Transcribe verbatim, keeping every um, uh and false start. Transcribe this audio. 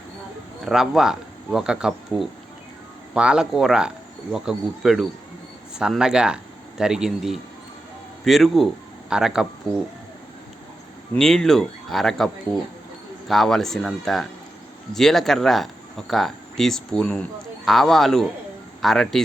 రవ్వ ఒక కప్పు, పాలకూర ఒక గుప్పెడు సన్నగా తరిగింది, పెరుగు అరకప్పు, నీళ్ళు అరకప్పు కావలసినంత, జీలకర్ర ఒక టీ స్పూను, ఆవాలు అర టీ.